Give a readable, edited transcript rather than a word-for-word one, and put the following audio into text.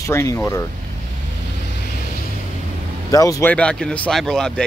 Restraining order. That was way back in the CyberLab